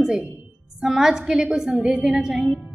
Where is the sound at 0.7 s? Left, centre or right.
Centre.